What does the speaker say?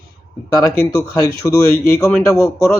তারা কিন্তু খালি শুধু এই কমেন্টটা করো।